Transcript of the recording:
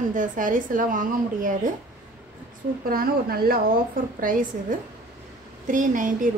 இந்த சாரீஸ் எல்லாம் வாங்க முடியாது. சூப்பரான ஒரு நல்ல ஆஃபர் ப்ரைஸ் இது. 390.